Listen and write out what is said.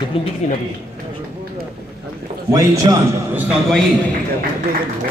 وحید جان، استاد وحید.